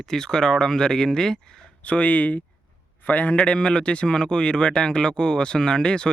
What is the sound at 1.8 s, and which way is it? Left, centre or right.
Speech, left.